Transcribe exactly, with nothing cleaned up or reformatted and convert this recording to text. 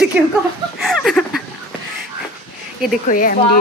लड़कियों को। ये देखो ये एम डी।